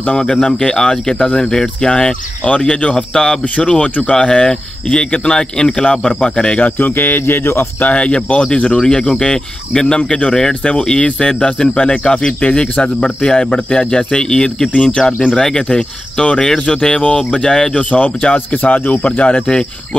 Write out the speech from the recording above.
बताऊंगा गंदम के आज के ताज़ा रेट्स क्या हैं और ये जो हफ्ता अब शुरू हो चुका है ये कितना एक इनकलाब बर्पा करेगा, क्योंकि ये जो हफ्ता है ये बहुत ही ज़रूरी है, क्योंकि गंदम के जो रेट्स है वो ईद से 10 दिन पहले काफ़ी तेज़ी के साथ बढ़ते आए। जैसे ईद की 3-4 दिन रह गए थे तो रेट्स जो थे वो बजाय जो 150 के साथ जो ऊपर जा रहे थे वो।